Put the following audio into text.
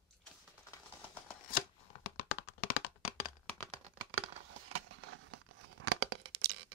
(no speech)